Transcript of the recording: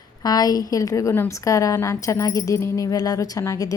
Hi ಎಲ್ರಿಗೂ ನಮಸ್ಕಾರ. ನಾನು ಚೆನ್ನಾಗಿದ್ದೀನಿ, ನೀವೆಲ್ಲರೂ ಚೆನ್ನಾಗಿದ್ದೀರಾ?